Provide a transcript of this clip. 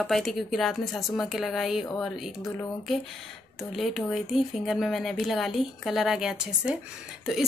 पाई थी क्योंकि रात में सासू माँ के लगाई और एक दो लोगों के, तो लेट हो गई थी। फिंगर में मैंने अभी लगा ली, कलर आ गया अच्छे से। तो इस।